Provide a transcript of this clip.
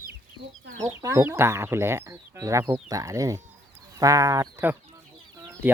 หกตา หกตาพุ่นแหละ ระดับหกตาได้นี่ ปาดเถอะ